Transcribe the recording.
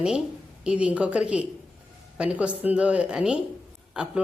ఇది ఇంకొకరికి పనికొస్తుందో అని అప్లోడ్.